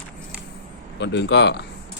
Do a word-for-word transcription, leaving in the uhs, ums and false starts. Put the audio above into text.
ก่อนอื่นก็